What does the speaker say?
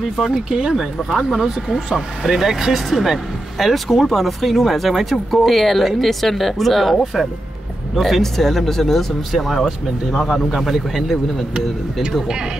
Vi er fucking IKEA, mand. Hvor rendte mig noget så grusomt. Og det er endda i krigstid, mand. Alle skolebørn er fri nu, mand. Så kan man ikke til at gå derinde, Det er søndag, så uden at blive overfaldet. No offense til alle dem, der ser med, som ser mig også, men det er meget rart nogle gange bare lige kunne handle, uden at man bliver væltet rundt.